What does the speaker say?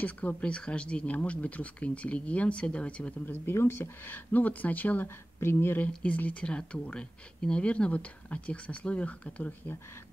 Происхождения, а может быть, русская интеллигенция, давайте в этом разберемся. Ну вот сначала примеры из литературы. И, наверное, вот о тех сословиях, о которых я